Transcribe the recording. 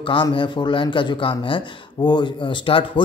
काम है, 4 लाइन का जो काम है वो स्टार्ट हो।